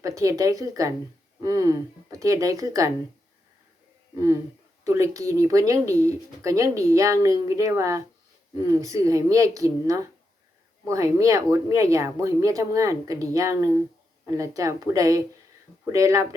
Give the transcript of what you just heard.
ประเทศใดคือกัน ประเทศใดคือกัน ตุรกีนี่เพิ่นยังดีก็ยังดีอย่างหนึ่งอยู่ได้ว่า ซื้อให้เมียกินเนาะ บ่ให้เมียอดเมียอยากบ่ให้เมียทำงานก็ดีอย่างหนึ่งอันละจ้ะผู้ใดรับ